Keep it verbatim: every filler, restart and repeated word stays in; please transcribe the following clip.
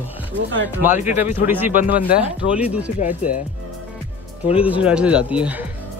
Market अभी थोड़ी सी बंद बंद है। ट्रॉली दूसरी साइड से है, ट्रॉली दूसरी साइड से जाती है।